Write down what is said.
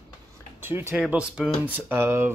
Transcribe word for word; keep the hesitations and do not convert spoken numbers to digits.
Two tablespoons of